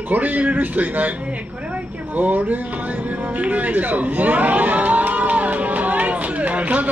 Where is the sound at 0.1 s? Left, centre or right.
Right.